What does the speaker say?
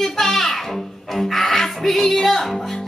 I speed up.